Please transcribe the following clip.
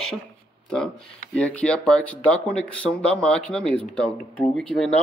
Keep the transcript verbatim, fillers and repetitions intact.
tá? E aqui é a parte da conexão da máquina mesmo, tá? Do plug que vem na